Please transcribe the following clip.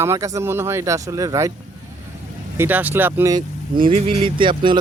আমার কাছে মনে হয় এটা আসলে রাইট। এটা আসলে আপনি নিরিবিলিতে আপনি হলো।